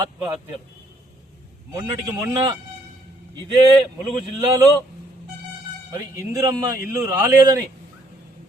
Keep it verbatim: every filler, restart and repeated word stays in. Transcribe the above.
ఆత్మహత్యలు. మొన్నటికి మొన్న ఇదే ములుగు జిల్లాలో మరి ఇందిరమ్మ ఇల్లు రాలేదని.